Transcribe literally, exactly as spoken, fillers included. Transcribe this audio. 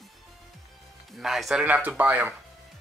Nice, I didn't have to buy them.